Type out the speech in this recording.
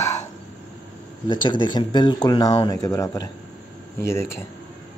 लचक देखें बिल्कुल ना होने के बराबर है, ये देखें।